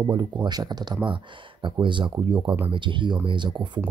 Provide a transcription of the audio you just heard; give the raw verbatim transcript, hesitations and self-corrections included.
Walikuwa washakata tamaa na kuweza kujua kwamba mechi hiyo wameweza kufungwa.